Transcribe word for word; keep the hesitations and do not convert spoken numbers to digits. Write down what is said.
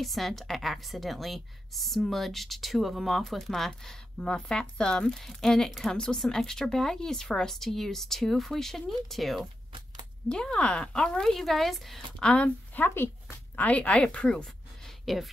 Sent. I accidentally smudged two of them off with my, my fat thumb, and it comes with some extra baggies for us to use too if we should need to. Yeah. All right, you guys. I'm happy. I, I approve. If